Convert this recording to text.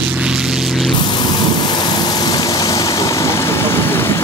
(no speech)